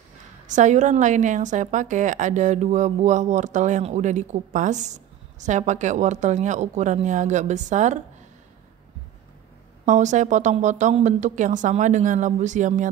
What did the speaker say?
Sayuran lainnya yang saya pakai ada 2 buah wortel yang udah dikupas. Saya pakai wortelnya ukurannya agak besar. Mau saya potong-potong bentuk yang sama dengan labu siamnya.